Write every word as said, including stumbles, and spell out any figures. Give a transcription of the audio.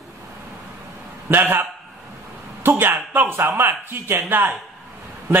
นะครับ ทุกอย่างต้องสามารถชี้แจงได้ ใน